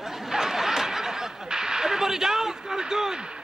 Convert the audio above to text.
Everybody down! He's got a gun!